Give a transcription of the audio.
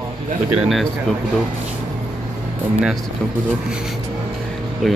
Look at that nasty pimple though. I'm nasty pimple though. Look.